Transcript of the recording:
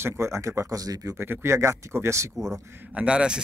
anche qualcosa di più, perché qui a Gattico vi assicuro, andare a